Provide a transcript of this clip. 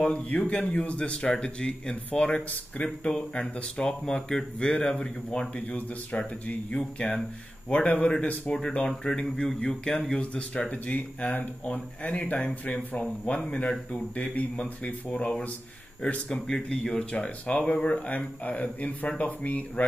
You can use this strategy in Forex, crypto and the stock market. Wherever you want to use this strategy, you can. Whatever it is supported on TradingView, you can use this strategy, and on any time frame from 1 minute to daily, monthly, 4 hours, it's completely your choice. However, I'm in front of me right